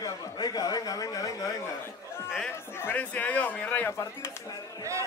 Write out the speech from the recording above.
Venga, venga, venga, venga, venga. ¿Eh? Diferencia de dos, mi rey, a partir de...